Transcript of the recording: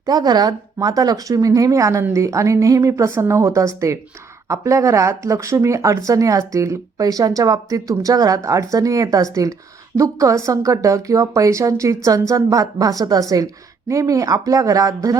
त्या घरात माता लक्ष्मी नेहमी आनंदी आणि नेहमी प्रसन्न होत असते. आपल्या घरात लक्ष्मी अडचणी असतील, पैशांच्या बाबतीत तुमच्या घरात अडचणी येत असतील, दुःख, संकट किंवा पैशांची चणचण भासत असेल, नेहमी आपल्या घरात धन.